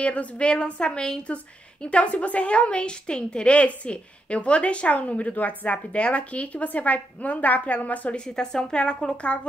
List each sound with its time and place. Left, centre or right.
0.0 s a woman's voice: left
8.4 s a woman's voice: centre